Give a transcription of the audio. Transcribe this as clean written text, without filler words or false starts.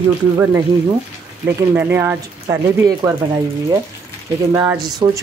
YouTuber नहीं हूँ, लेकिन मैंने आज पहले भी एक बार बनाई हुई है, लेकिन मैं आज सोच।